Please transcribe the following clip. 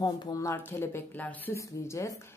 Pomponlar, kelebekler süsleyeceğiz.